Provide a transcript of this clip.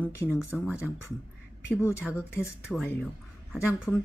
기능성 화장품, 피부 자극 테스트 완료, 화장품.